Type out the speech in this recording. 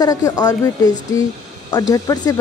तरह के और भी टेस्टी और झटपट से।